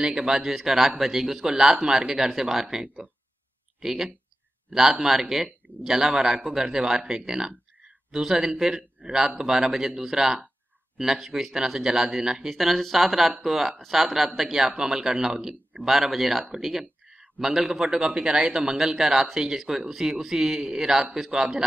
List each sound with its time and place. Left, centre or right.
0.0 s a man's voice: centre
12.4 s speech: centre